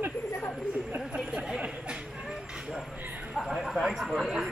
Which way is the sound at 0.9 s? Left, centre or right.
Centre.